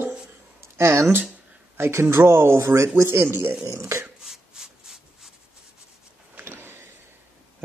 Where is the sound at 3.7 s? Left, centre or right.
Right.